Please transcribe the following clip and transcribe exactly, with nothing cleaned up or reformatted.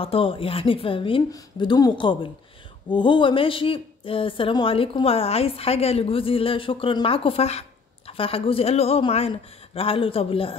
عطاء يعني، فاهمين، بدون مقابل. وهو ماشي، آه، السلام عليكم، عايز حاجة لجوزي؟ لا شكرا، معاكم فحم؟ فجوزي قال له آه معانا. راح قال له طب لا.